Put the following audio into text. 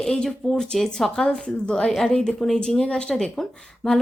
এই যে পড়ছে সকাল, আর এই দেখুন এই ঝিঙে গাছটা দেখুন ভালো।